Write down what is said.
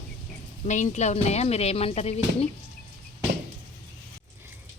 మీ ఇంట్లో ఉన్నాయా? మీరు ఏమంటారు వీటిని?